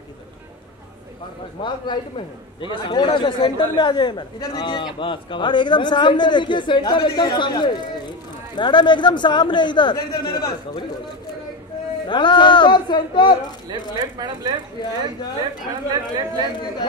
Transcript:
Mark right में है। थोड़ा सा सेंटर में आ जाइए मैडम। इधर देखिए। बस और एकदम सामने देखिए। सेंटर एकदम सामने। मैडम एकदम सामने इधर। Madam Centre centre. Left left madam, left left madam, left left left.